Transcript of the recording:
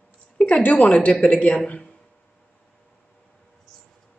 I think I do want to dip it again.